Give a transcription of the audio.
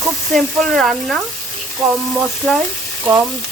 খুব সিম্পল রান্না, কম মশলায় কম।